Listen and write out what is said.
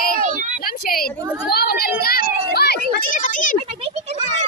Lampshade. Wow, ang ganda. Ay, patingin, patingin.